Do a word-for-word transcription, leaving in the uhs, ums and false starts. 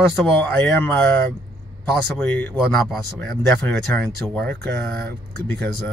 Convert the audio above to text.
First of all, I am uh, possibly, well, not possibly, I'm definitely returning to work uh, because uh,